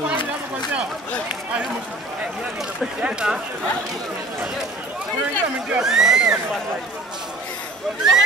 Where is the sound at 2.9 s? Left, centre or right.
Centre.